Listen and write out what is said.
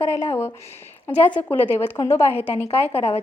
करायला हवं. ज्याचं कुलदैवत खंडोबा आहे त्यांनी काय करावं?